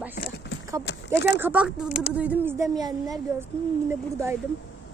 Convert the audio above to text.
Başla. Geçen kapak durdurduydum, izlemeyenler görsün. Yine buradaydım.